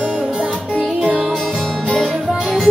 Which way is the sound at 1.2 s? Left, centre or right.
Centre.